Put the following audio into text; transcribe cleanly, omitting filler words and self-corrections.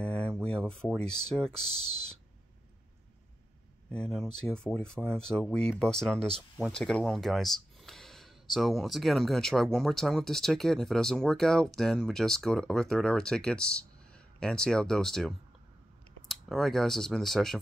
And we have a 46. And I don't see a 45, so we busted on this one ticket alone, guys. So once again, I'm going to try one more time with this ticket, and if it doesn't work out, then we just go to other third hour tickets and see how those do. Alright, guys, this has been the session.